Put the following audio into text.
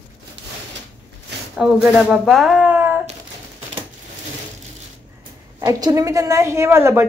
अवघड आहे बाबा. ॲक्च्युली मी त्यांना हे वाला.